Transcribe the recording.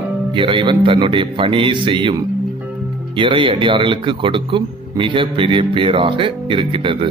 இறைவன் தன்னுடைய பணியை செய்யும் இறை அடியார்களுக்கு கொடுக்கும் மிக பெரிய பேராக இருக்கின்றது.